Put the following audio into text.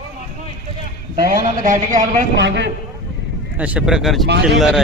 दयानंद घाटगे आलबस मागू. अशा प्रकारची खिल्लार.